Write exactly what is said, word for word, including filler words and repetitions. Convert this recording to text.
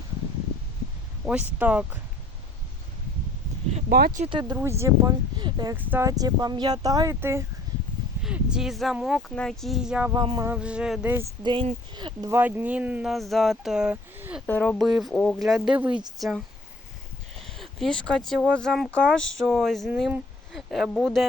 Ось так. Бачите, друзі, пам... е, кстати, пам'ятаєте ті замок, на який я вам е, вже десь день, два дні назад е, робив огляд? Дивіться. Фішка цього замка, що з ним е, буде.